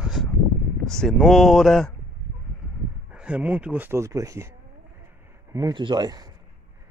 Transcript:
Cenoura. É muito gostoso por aqui. Muito jóia.